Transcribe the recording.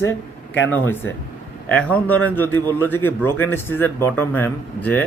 কেন হয়েছে। এখন ধরেন যদি বললো যে কি broken stitch at bottom hem, যে।